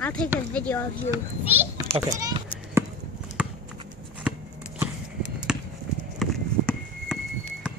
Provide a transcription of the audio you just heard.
I'll take a video of you. See? Okay.